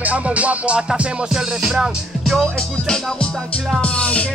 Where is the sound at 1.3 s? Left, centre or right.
Centre.